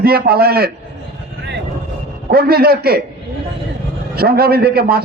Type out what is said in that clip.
দিয়ে পালাইলেন কর্মীদেরকে, সংগ্রামীদেরকে।